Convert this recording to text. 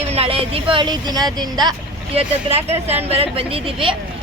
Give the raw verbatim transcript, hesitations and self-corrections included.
ನಾಳೆ ದೀಪಾವಳಿ ದಿನದಿಂದ ಇವತ್ತು ಕ್ರ್ಯಾಕರ್ಸ್ ತಗೊಂಡು ಬರಕ್ಕೆ ಬಂದಿದ್ದೀವಿ.